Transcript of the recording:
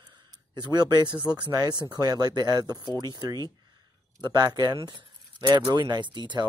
His wheelbases looks nice and clean. I like they added the 43, the back end. They had really nice detail.